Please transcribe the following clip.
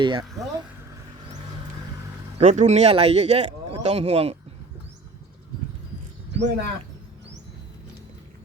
รถรุ่นนี้อะไรเยอะแยะไม่ต้องห่วง เมื่อนะ